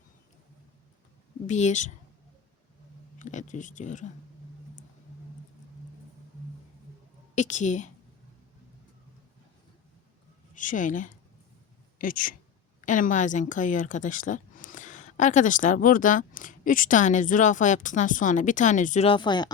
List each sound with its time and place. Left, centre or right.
1.5 s a woman's voice: left
3.2 s speech: left
7.3 s a woman's voice: left
10.5 s a woman's voice: left